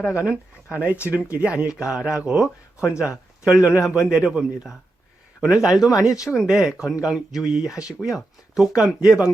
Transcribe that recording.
살아가는 하나의 지름길이 아닐까라고 혼자 결론을 한번 내려봅니다. 오늘 날도 많이 추운데 건강 유의하시고요. 독감 예방.